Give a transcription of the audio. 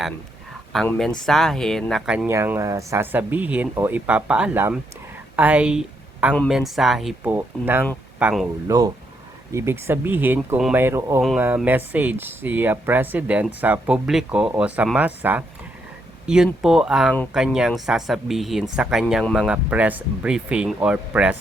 Ang mensahe na kanyang sasabihin o ipapaalam ay ang mensahe po ng Pangulo. Ibig sabihin, kung mayroong message si President sa publiko o sa masa, yun po ang kanyang sasabihin sa kanyang mga press briefing or press.